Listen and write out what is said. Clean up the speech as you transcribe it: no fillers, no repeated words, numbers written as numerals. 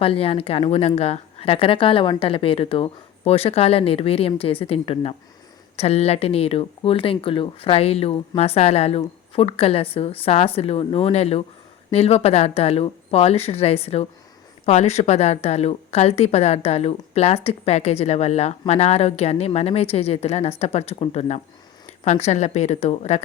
చాపల్యానికి అనుగుణంగా రకరకాల వంటల పేరుతో పోషకాల నిర్వీర్యం చేసి తింటున్నాం. చల్లటి నీరు, కూల్ డ్రింకులు, ఫ్రైలు, మసాలాలు, ఫుడ్ కలర్స్, సాసులు, నూనెలు, నిల్వ పదార్థాలు, పాలిష్డ్ రైస్లు, పాలిష్డ్ పదార్థాలు, కల్తీ పదార్థాలు, ప్లాస్టిక్ ప్యాకేజీల వల్ల మన ఆరోగ్యాన్ని మనమే చేజేతులా నష్టపరుచుకుంటున్నాం. ఫంక్షన్ల పేరుతో.